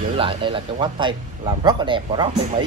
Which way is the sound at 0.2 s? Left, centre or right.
Centre.